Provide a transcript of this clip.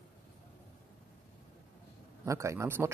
Ok, mam smoczego.